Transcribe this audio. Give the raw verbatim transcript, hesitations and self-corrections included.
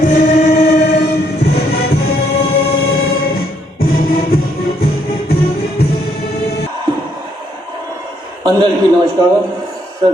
అందరికీ నమస్కారం.